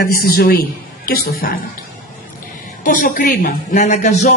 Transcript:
Στη ζωή και στο θάνατο. Πόσο κρίμα να αναγκαζόμαστε.